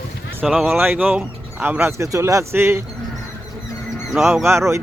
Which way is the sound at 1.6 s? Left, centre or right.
Right.